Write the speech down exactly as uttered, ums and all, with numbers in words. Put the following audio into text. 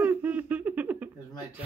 There's my